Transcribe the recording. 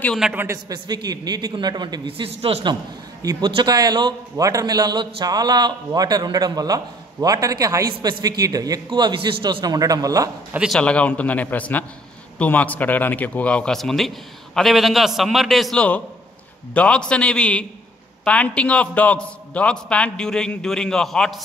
ఉన్నటువంటి specific heat, నీటికి ఉన్నటువంటి విశిష్టోష్ణం, ఈ పుచ్చకాయలో వాటర్ మిలన్లో చాలా వాటర్ ఉండడం వల్ల వాటర్కి high specific heat, ఎక్కువ విశిష్టోష్ణం ఉండడం వల్ల అది చల్లగా ఉంటుందనే ప్రశ్న 2 మార్క్స్ అడగడానికి ఎక్కువగా అవకాశం ఉంది. అదేవిధంగా సమ్మర్ డేస్లో డాగ్స్ అనేవి panting of dogs, dogs pant during hot.